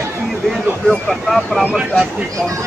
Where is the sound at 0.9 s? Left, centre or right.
Centre.